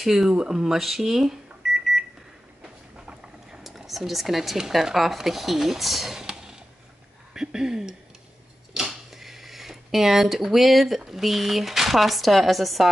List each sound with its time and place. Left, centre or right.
0.0 s speech: centre
2.6 s vehicle: right
3.6 s speech: centre
6.1 s a sound: centre
11.0 s speech: centre